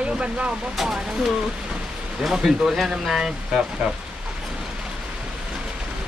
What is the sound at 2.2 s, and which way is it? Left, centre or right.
Speech, centre.